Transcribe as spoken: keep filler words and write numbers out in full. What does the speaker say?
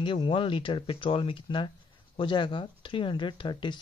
One litre petrol में कितना हो जाएगा? Three hundred thirty.